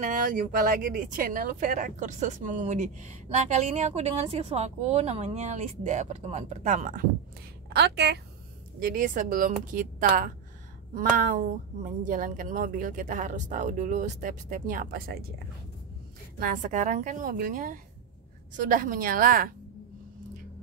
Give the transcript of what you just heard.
Jumpa lagi di channel Vera Kursus Mengemudi. Nah, kali ini aku dengan siswaku namanya Lisda, pertemuan pertama. Oke, jadi sebelum kita mau menjalankan mobil, kita harus tahu dulu step-stepnya apa saja. Nah, sekarang kan mobilnya sudah menyala.